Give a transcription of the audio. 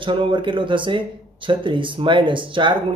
છનો વર્ગ કેટલો થશે? 36, માઇનસ ચાર ગુણ્યા.